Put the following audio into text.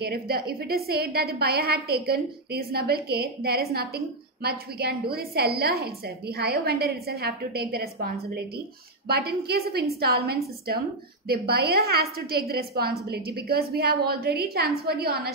If it is said that the buyer had taken reasonable care, there is nothing much we can do. The seller itself, the hire vendor itself have to take the responsibility. But in case of installment system, the buyer has to take the responsibility because we have already transferred the ownership.